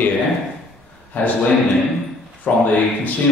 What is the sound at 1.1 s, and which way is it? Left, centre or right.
Speech, left.